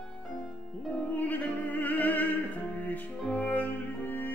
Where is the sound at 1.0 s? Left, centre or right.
Left.